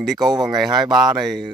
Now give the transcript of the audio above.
Đi câu vào ngày 23 này.